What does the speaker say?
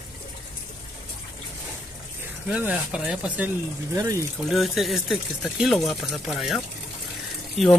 Vean, para allá pasé el vivero y el coleo este que está aquí lo voy a pasar para allá. Y vamos.